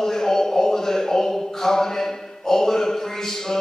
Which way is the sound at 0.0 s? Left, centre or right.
Centre.